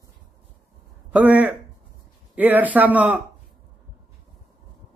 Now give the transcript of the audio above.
હવે એ અરસામાં.